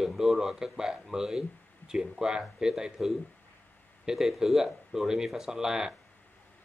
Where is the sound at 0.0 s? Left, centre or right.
Centre.